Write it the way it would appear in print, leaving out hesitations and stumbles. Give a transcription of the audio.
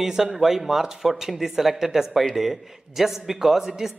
Reason why March 14th is selected as Pi Day, just because it is